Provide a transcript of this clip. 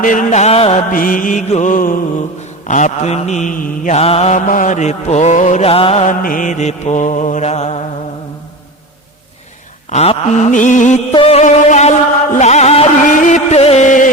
নবী গো, আপনি আমার পরাণের পরাণ। আপনি তো আল্লাহর।